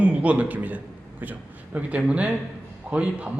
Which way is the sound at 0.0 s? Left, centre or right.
Centre.